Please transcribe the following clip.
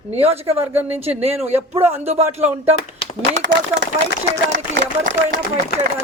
నియోజకవర్గం నుంచి నేను ఎప్పుడూ అందుబాటులో ఉంటాం. మీకోసం ఫైట్ చేయడానికి, ఎవరితో అయినా ఫైట్ చేయడానికి.